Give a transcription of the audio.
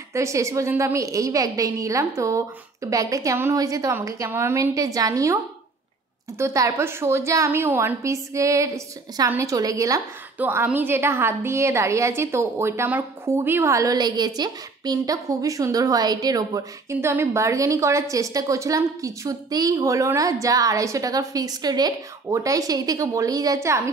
তো শেষ পর্যন্ত আমি এই ব্যাগটাই নিলাম। তো ব্যাগটা কেমন হয়েছে তো আমাকে কমেন্টে জানিও। তো তারপর সোজা আমি ওয়ান পিসের সামনে চলে গেলাম। তো আমি যেটা হাত দিয়ে দাঁড়িয়ে আছি, তো ওইটা আমার খুবই ভালো লেগেছে, প্রিন্টটা খুবই সুন্দর হোয়াইটের ওপর। কিন্তু আমি বার্গেনিং করার চেষ্টা করছিলাম, কিছুতেই হলো না। যা 250 টাকার ফিক্সড রেট, ওটাই সেই থেকে বলেই যাচ্ছে। আমি।